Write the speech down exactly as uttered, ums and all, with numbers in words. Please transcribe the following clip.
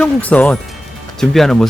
국선 준비하는 모습.